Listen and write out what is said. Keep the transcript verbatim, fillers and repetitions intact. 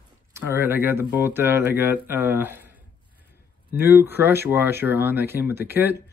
All right, I got the bolt out. I got a new crush washer on that came with the kit.